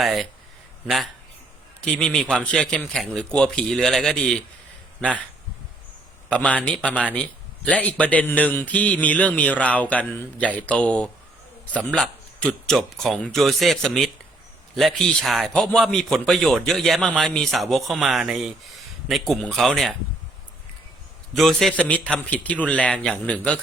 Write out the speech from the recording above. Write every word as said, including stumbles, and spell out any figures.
นะ ที่ไม่มีความเชื่อเข้มแข็งหรือกลัวผีหรืออะไรก็ดี นะ ประมาณนี้ประมาณนี้ และอีกประเด็นหนึ่งที่มีเรื่องมีราวกันใหญ่โต สำหรับจุดจบของโจเซฟสมิธ และพี่ชาย เพราะว่ามีผลประโยชน์เยอะแยะมากมายมีสาวกเข้ามาใน ในกลุ่มของเขาเนี่ย โยเซฟสมิธทำผิดที่รุนแรงอย่างหนึ่งก็